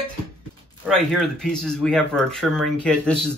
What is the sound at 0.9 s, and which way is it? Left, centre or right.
Speech, centre.